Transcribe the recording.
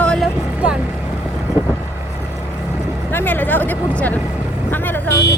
खूप छान. आम्हाला जाऊ दे पुढच्याला, आम्हाला जाऊ दे.